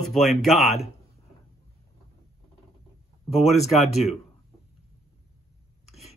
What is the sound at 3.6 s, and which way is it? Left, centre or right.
Speech, centre.